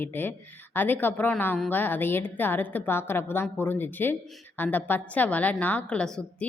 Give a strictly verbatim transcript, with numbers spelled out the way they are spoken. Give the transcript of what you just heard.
அதுக்கப்புறம் நாங்கள் அதை எடுத்து அறுத்து பார்க்குறப்ப தான் புரிஞ்சிச்சு, அந்த பச்சை வலை நாக்கில் சுற்றி.